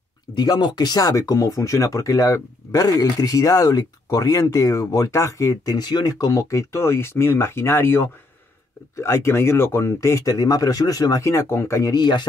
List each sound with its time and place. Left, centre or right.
0.3 s speech: left
5.8 s speech: left
11.9 s speech: left